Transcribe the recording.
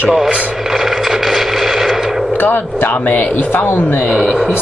Course. God damn it, he found me. He's